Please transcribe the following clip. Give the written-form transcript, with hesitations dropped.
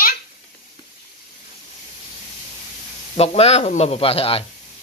បុកមកមកប៉ាធ្វើឲ្យ។